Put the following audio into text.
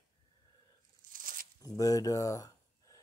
But